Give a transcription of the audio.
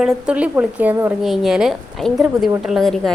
വെളുത്തുള്ളി പൊളിക്കുക എന്ന് പറഞ്ഞു കഴിഞ്ഞാൽ ഭയങ്കര ബുദ്ധിമുട്ടുള്ള ഒരു